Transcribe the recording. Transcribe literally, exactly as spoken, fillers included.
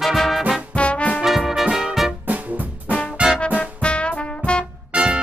(no speech)